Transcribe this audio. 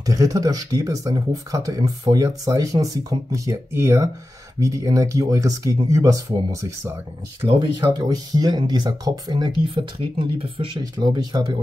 Der Ritter der Stäbe ist eine Hofkarte im Feuerzeichen. Sie kommt mir hier eher wie die Energie eures Gegenübers vor, muss ich sagen. Ich glaube, ich habe euch hier in dieser Kopfenergie vertreten, liebe Fische. Ich glaube, ich habe